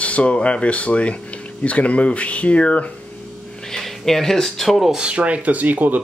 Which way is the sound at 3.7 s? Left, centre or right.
Centre.